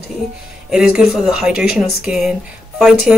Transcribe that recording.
It is good for the hydration of skin, fighting.